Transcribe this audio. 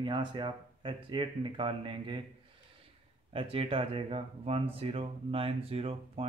यहाँ से आप H8 निकाल लेंगे। H8 आ जाएगा 1090।